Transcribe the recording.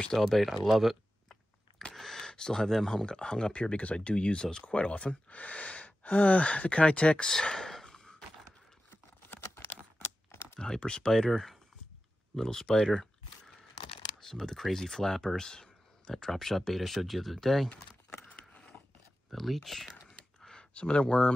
Style bait. I love it. Still have them hung up here because I do use those quite often. The Keitechs, the Hyper Spider, Little Spider, some of the crazy flappers, that drop shot bait I showed you the other day, the leech, some of their worms.